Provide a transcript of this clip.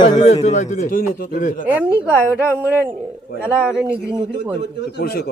এমনি কয় ওটা মানে এলা ওটা নিগড়ি নিগড়ি পড়বে। পরিষ্কার।